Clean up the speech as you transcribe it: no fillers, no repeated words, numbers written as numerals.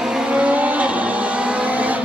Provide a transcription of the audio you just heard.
(no speech)